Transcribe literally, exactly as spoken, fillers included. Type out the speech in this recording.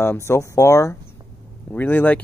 Um, so far, really liking.